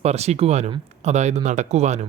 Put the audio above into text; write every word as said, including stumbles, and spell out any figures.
സ്പർശിക്കുവാനും, അതായത് നടക്കുവാനും.